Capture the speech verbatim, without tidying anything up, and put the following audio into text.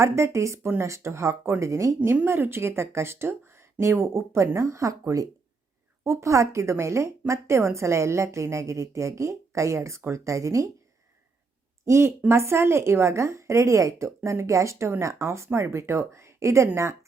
ಅರ್ಧ ಟೀ ಸ್ಪೂನ್ನಷ್ಟು ಹಾಕ್ಕೊಂಡಿದ್ದೀನಿ. ನಿಮ್ಮ ರುಚಿಗೆ ತಕ್ಕಷ್ಟು ನೀವು ಉಪ್ಪನ್ನು ಹಾಕ್ಕೊಳ್ಳಿ. ಉಪ್ಪು ಹಾಕಿದ ಮೇಲೆ ಮತ್ತೆ ಒಂದು ಸಲ ಎಲ್ಲ ಕ್ಲೀನಾಗಿ ರೀತಿಯಾಗಿ ಕೈ ಆಡಿಸ್ಕೊಳ್ತಾ ಇದ್ದೀನಿ. ಈ ಮಸಾಲೆ ಇವಾಗ ರೆಡಿ ಆಯಿತು. ನಾನು ಗ್ಯಾಸ್ ಸ್ಟವ್ನ ಆಫ್ ಮಾಡಿಬಿಟ್ಟು ಇದನ್ನು.